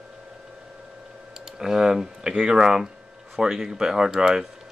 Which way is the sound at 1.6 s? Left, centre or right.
Centre.